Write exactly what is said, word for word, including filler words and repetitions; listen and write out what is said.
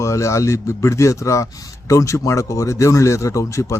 ಅಲ್ಲಿ ಅಲ್ಲಿ ಬಿಡದಿ ಹತ್ರ ಟೌನ್ಶಿಪ್ ಮಾಡಕ್ಕೆ ಹೋಗೋರೆ, ದೇವನಹಳ್ಳಿ ಹತ್ರ ಟೌನ್ಶಿಪ್.